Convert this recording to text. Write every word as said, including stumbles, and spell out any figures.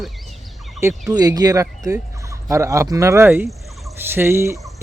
একটু এগিয়ে রাখতে, আর আপনারাই সেই।